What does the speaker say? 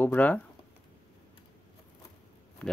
Cobra.